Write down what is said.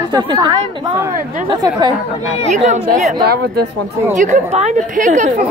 There's a $5. That's okay. You can, that was this one too. You can buy the pickup for.